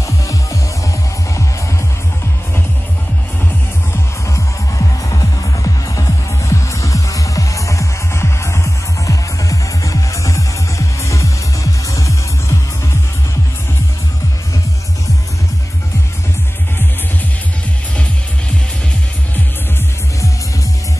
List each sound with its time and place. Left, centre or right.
0.0 s music: left
4.7 s music: left